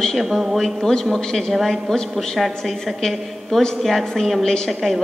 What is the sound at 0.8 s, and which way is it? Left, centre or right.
Speech, centre.